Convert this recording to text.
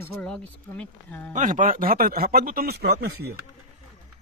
Eu vou logo experimentar. Ah, já pode botar nos pratos, minha filha.